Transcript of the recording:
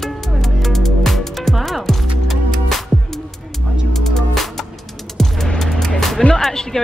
Wow. Okay, so we're not actually going.